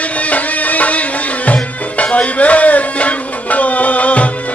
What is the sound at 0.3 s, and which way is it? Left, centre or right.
Music, left.